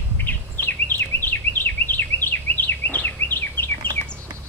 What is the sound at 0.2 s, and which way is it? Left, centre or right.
Bird, left.